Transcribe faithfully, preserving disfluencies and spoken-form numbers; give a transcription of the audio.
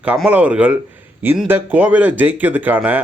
கமல் அவர்கள் இந்த கோவையில் ஜெயிக்கிறதுக்கான.